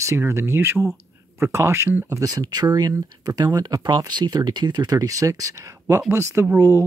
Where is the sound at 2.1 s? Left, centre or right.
Right.